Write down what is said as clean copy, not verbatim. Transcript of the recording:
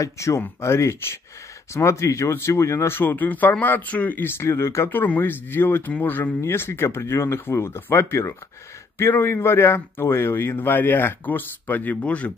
О чем речь? Смотрите, вот сегодня нашел эту информацию, исследуя которую мы сделать можем несколько определенных выводов. Во-первых, 1 января, ой, января, господи боже,